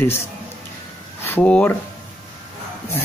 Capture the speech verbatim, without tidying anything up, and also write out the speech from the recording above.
This four.